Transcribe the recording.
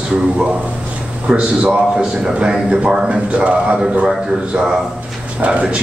Through Chris's office in the planning department, other directors, the chief.